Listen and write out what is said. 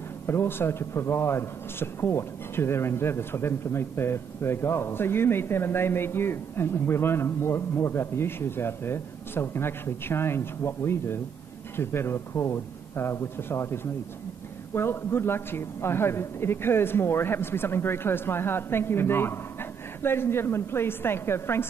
But also to provide support to their endeavours for them to meet their goals. So you meet them and they meet you. And we learn more about the issues out there so we can actually change what we do to better accord with society's needs. Well, good luck to you. I hope it occurs more. It happens to be something very close to my heart. Thank you indeed. Ladies and gentlemen, please thank Frank.